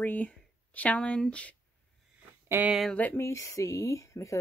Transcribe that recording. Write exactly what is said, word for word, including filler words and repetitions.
Challenge. And let me see, because